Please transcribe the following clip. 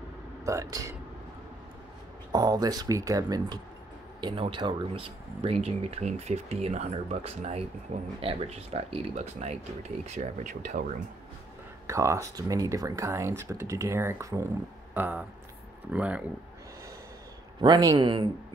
But all this week I've been in hotel rooms ranging between 50 and 100 bucks a night. Well, average is about 80 bucks a night, give or take, your average hotel room cost, many different kinds, but the generic room running.